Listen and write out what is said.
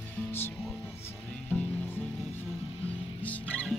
Siwa d ẓri lxelfen.